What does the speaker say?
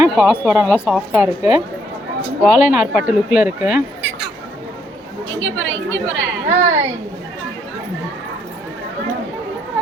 பாஸ்வேர்டாக நல்லா சாஃப்டாக இருக்குது. வாழைநார் பட்டு லுக்கில் இருக்குது. எங்க போற? இங்க போற.